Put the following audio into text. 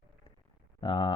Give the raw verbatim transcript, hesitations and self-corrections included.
Uh,